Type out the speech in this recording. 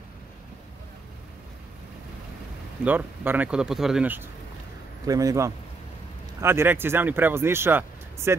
Dobro, bar neko da potvrdi nešto. Klimanje glavom. A Direkcija za javni prevoz Niša se